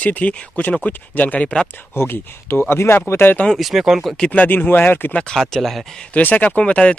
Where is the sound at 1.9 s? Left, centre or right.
Left.